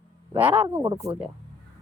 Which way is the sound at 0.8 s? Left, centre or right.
Centre.